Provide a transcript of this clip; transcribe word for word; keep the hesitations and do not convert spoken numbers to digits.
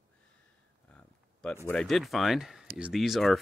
Uh, but what I did find is these are